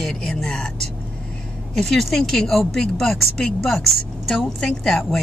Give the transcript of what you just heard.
In that. If you're thinking, oh, big bucks, big bucks, don't think that way.